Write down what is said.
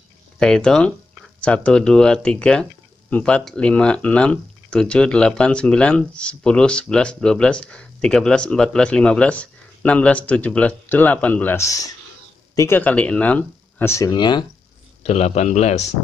Kita hitung 1, 2, 3, 4, 5, 6, 7, 8, 9, 10, 11, 12, 13, 14, 15, 16, 17, 18. 3 kali 6 hasilnya 18.